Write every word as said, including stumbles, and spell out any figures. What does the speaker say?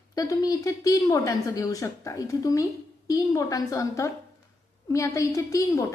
तर तुम्ही इथे तीन बोटांचं घेऊ शकता. इथे तुम्ही तीन बोटांचं अंतर, मी आता इथे तीन बोट.